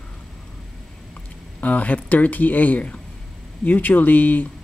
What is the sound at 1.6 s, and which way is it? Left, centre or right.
Speech, left.